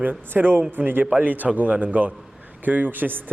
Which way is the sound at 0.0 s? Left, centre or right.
Right.